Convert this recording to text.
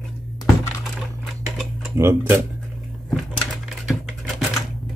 وابدأ.